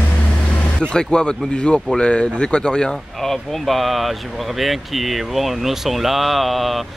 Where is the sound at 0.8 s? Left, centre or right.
Centre.